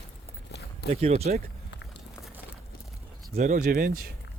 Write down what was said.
Jaki roczek? 09.